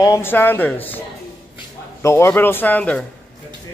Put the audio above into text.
Foam sanders, the orbital sander.